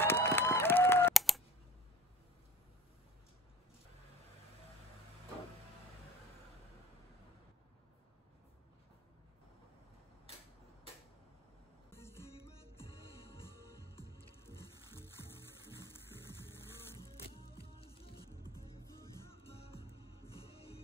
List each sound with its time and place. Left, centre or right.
0.0 s a sound: centre
11.9 s music: centre
13.5 s music: centre
17.7 s music: left
18.3 s music: centre